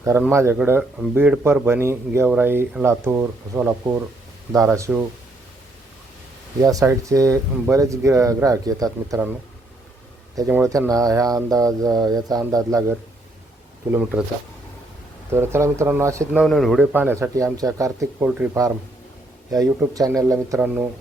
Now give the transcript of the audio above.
कारण माझ्याकडं बीड, परभणी, गेवराई, लातूर, सोलापूर, धाराशिव या साईडचे बरेच ग्राहक येतात मित्रांनो. त्याच्यामुळे त्यांना याचा अंदाज लागेल किलोमीटरचा. तर चला मित्रांनो, असेच नवनवीन व्हिडिओ पाहण्यासाठी आमच्या कार्तिक पोल्ट्री फार्म या यूट्यूब चॅनलला मित्रांनो.